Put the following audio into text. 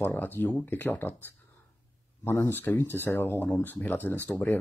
Att jo, det är klart att man önskar ju inte sig att ha någon som hela tiden står bredvid.